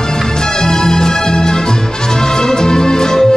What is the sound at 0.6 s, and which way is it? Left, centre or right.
Music, left.